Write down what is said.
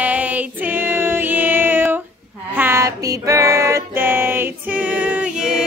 To you. Happy birthday to you.